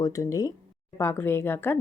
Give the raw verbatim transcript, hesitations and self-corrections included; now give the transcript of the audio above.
పోతుంది. పాకు వేగాక.